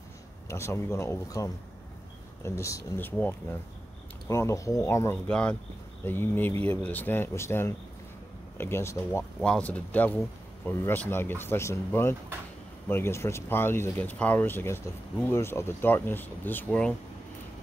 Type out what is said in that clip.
That's how we're going to overcome in this walk, man. Put on the whole armor of God that you may be able to withstand against the wiles of the devil. For we wrestle not against flesh and blood, but against principalities, against powers, against the rulers of the darkness of this world,